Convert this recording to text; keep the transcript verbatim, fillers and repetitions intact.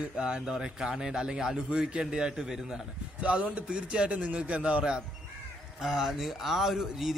എന്താ പറയുക, കാണേണ്ട അല്ലെങ്കിൽ അനുഭവിക്കേണ്ടതായിട്ട് വരുന്നതാണ്. സോ അതുകൊണ്ട് തീർച്ചയായിട്ടും നിങ്ങൾക്ക് എന്താ പറയുക, ആ ഒരു രീതി.